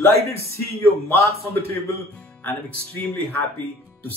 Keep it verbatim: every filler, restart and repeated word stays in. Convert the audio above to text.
Delighted seeing your marks on the table, and I'm extremely happy to